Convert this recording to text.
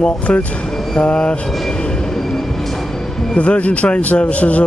Watford. The Virgin Train services.